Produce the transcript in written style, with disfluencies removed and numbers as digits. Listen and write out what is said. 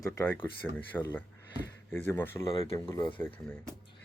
তো ট্রাই করছেন ইনশাল্লাহ। এই যে মশলার আইটেমগুলো আছে এখানে।